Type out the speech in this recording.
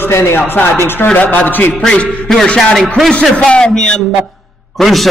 Standing outside, being stirred up by the chief priests who are shouting, "Crucify him! Crucify."